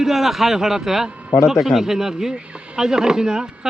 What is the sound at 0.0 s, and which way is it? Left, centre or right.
Speech, centre.